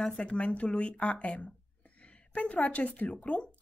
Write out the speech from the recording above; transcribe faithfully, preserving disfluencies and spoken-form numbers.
Segmentului A M. Pentru acest lucru,